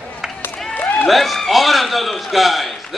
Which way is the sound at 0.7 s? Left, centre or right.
Left.